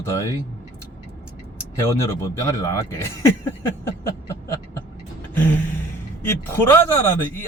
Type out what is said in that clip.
회원 여러분, 병아리를 안 할게. 이 프라자라는 이